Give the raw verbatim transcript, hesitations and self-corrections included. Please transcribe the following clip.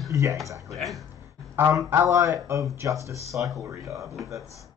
Yeah, exactly. Yeah. Um, Ally of Justice Cycle Reader. I believe that's.